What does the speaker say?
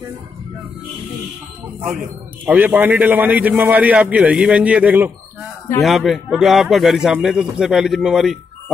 अब ये पानी डलवाने की जिम्मेवारी आपकी रहेगी बहन जी, ये देख लो यहाँ पे, क्योंकि आपका घर ही सामने, तो सबसे पहले जिम्मेवारी।